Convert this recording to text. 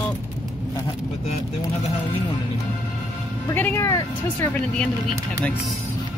But they won't have the Halloween one anymore. We're getting our toaster oven at the end of the week, Kevin. Thanks.